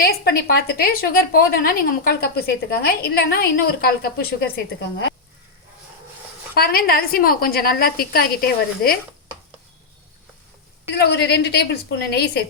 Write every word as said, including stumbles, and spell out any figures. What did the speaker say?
Taste பண்ணி பார்த்துட்டு sugar போதும்னா நீங்கள் முக்கால் கப்பு சேர்த்துக்கோங்க, இல்லைன்னா இன்னும் ஒரு கால் கப்பு சுகர் சேர்த்துக்கோங்க. பாருங்கள், இந்த அரிசி மாவு கொஞ்சம் நல்லா திக்காகிட்டே வருது. இதில் ஒரு ரெண்டு டேபிள் ஸ்பூன் நெய் சேர்த்து.